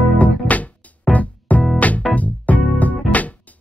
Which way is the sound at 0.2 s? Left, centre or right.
Left.